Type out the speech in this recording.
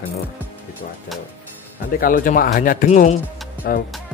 Lur, gitu aja, lur. Nanti kalau cuma hanya dengung.